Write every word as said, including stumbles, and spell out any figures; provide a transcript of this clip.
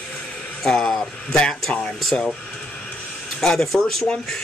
uh, that time. So uh, the first one.